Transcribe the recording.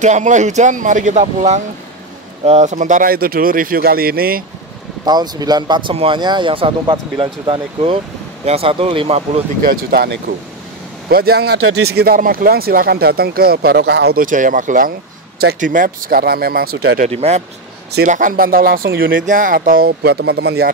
Sudah mulai hujan, mari kita pulang. Sementara itu dulu review kali ini. Tahun 94 semuanya, yang satu 49 juta nego, yang satu 53 juta nego. Buat yang ada di sekitar Magelang, silahkan datang ke Barokah Auto Jaya Magelang. Cek di Maps karena memang sudah ada di Maps. Silahkan pantau langsung unitnya, atau buat teman-teman yang